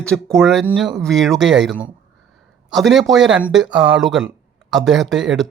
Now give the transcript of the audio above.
കുഴഞ്ഞു വീഴുകയായിരുന്നു. അതിലേ പോയ രണ്ട് ആളുകൾ അദ്ദേഹത്തെ എടുത്ത്.